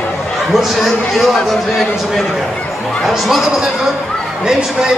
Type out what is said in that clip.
Moeten ze heel hard aan het werk om ze mee te krijgen. Ja, dus mag het nog even. Neem ze mee.